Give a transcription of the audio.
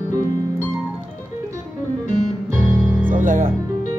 Something like that.